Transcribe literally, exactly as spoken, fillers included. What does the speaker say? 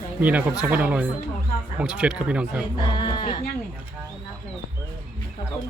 มีนาคมสองพันห้าร้อยหกสิบเจ็ดครับพี่น้องครับ ปิดยังนี่ ขอบคุณ